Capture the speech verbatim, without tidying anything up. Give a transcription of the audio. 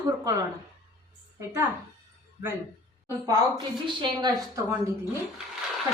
ಹುರ್ಕೊಳ್ಳೋಣ, ಆಯಿತಾ? ಬನ್ನಿ. ಒಂದು ಪಾವು ಕೆ ಜಿ ಶೇಂಗಾ ಅಷ್ಟು ತೊಗೊಂಡಿದ್ದೀನಿ.